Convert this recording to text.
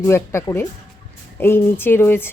দু একটা করে। এই নিচে রয়েছে।